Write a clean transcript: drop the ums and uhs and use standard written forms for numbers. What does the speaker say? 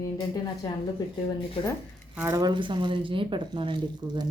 ఏంటంటే నా ఛానల్లో పెట్టేవన్నీ కూడా ఆడవాళ్ళకి సంబంధించినవి పెడుతున్నానండి ఎక్కువగా.